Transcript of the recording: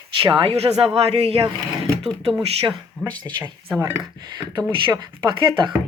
Чай уже заварюю я тут, тому що, бачите, чай, заварка. Тому що в пакетах.